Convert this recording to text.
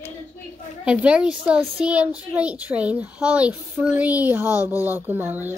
A very slow CN freight train hauling free haulable locomotives.